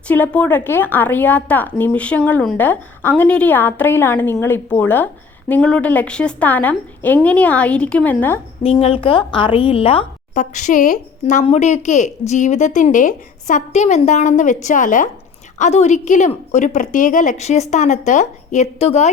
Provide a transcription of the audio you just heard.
ചിലപ്പോഴൊക്കെ അറിയാത്ത നിമിഷങ്ങളുണ്ട്. അങ്ങനെ ഒരു യാത്രയിലാണ് നിങ്ങളിപ്പോൾ. നിങ്ങളുടെ ലക്ഷ്യസ്ഥാനം എങ്ങനെയായിരിക്കുമെന്ന് നിങ്ങൾക്ക് അറിയില്ല. പക്ഷേ നമ്മുടെയൊക്കെ ജീവിതത്തിന്റെ സത്യം എന്താണെന്ന് വെച്ചാൽ അതൊരിക്കലും ഒരു പ്രത്യേക ലക്ഷ്യസ്ഥാനത്ത് എത്തുക.